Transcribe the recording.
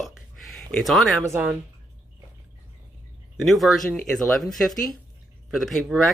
It's on Amazon. The new version is $11.50 for the paperback.